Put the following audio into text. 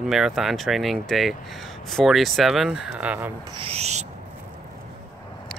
Marathon training day 47.